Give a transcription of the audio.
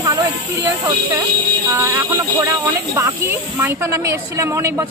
ভালো এক্সপিরিয়েন্স হচ্ছে। এখনো ঘোরা অনেক বাকি। মাইথন আমি এসেছিলাম অনেক বছর।